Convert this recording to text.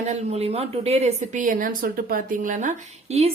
Channel மூலிமா today recipe என்னன்னு சொல்லிட்டு பாத்தீங்களா.